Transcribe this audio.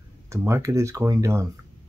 The market is going down.